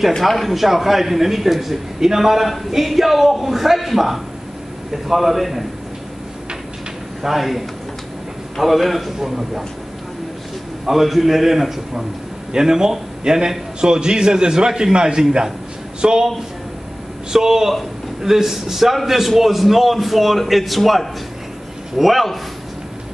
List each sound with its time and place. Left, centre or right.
0.5 s a man's voice: centre
7.2 s a man's voice: centre
10.9 s a man's voice: centre; by 16.3 s right
17.3 s a man's voice: centre